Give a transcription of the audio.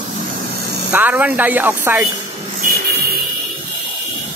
Carbon dioxide.